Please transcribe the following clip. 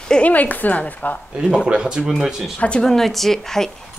今いくつなんですか？今これ8分の1にしました。 8分の1。はい。